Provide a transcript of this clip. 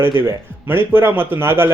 ಕಳೆದಿವೆ. ಮಣಿಪುರ ಮತ್ತು ನಾಗಾಲ್ಯಾಂಡ್.